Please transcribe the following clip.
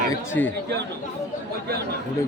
দেখছি। ঘুরে।